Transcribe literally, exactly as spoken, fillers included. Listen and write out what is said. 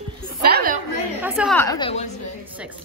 Seven? That's so hot. Okay, what is it? Six.